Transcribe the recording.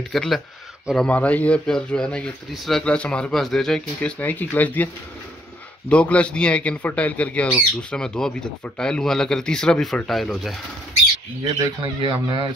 कर ले। और हमारा ये पेयर जो है ना, ये तीसरा क्लच हमारे पास दे जाए, क्योंकि इसने एक ही क्लच दिया, दो क्लच दिए, एक इनफर्टाइल कर गया और दूसरे में दो अभी तक फर्टाइल हुआ, अल्लाह करे तीसरा भी फर्टाइल हो जाए। ये देख लें, ये हमने।